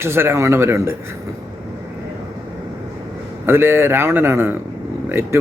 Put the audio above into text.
രാവണ വരെയുണ്ട്. അതിൽ രാവണനാണ് ഏറ്റവും.